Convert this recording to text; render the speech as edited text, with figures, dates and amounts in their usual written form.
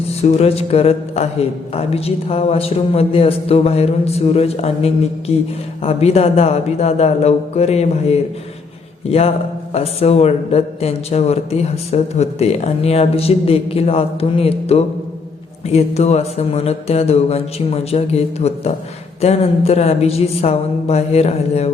सूरज करत आहेत. अभिजित हा वॉशरूममध्ये असतो. बाहेरून सूरज आणि निक्की अभिदादा, अभिदादा लवकर ये बाहेर या असं ओरडत त्यांच्यावरती हसत होते आणि अभिजित देखील आतून येतो येतो असं म्हणत त्या दोघांची मजा घेत होता. त्यानंतर अभिजित सावंत बाहेर आल्यावर.